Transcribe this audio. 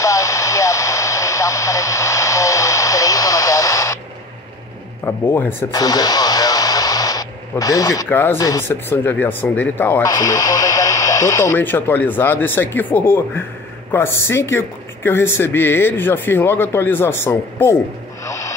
Tá boa a recepção de... Tô dentro de casa e a recepção de aviação dele tá ótima, hein? Totalmente atualizado. Esse aqui foi assim que eu recebi ele, já fiz logo a atualização. Pum!